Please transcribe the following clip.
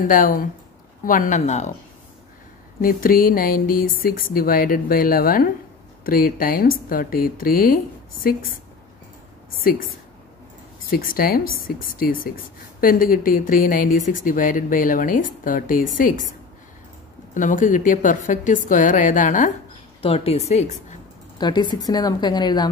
എന്താവും? 1 എന്നാവും. ഇനി 396 divided by 11, 3 times 33, 6 6 6 times 66. അപ്പോൾ എന്ത് കിട്ടി? 396 divided by 11 is 36. അപ്പോൾ നമുക്ക് കിട്ടിയ പെർഫെക്റ്റ് സ്ക്വയർ ഏതാണ്? 36. 36-നെ നമുക്ക് എങ്ങനെ എഴുതാം?